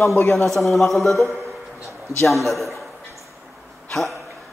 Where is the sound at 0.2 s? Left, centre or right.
Left.